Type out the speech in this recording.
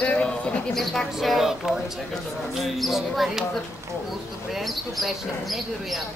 Да се видиме пак. Благодарим за гостоприемство, беше невероятно.